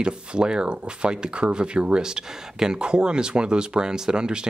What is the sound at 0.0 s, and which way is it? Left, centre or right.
Speech, right.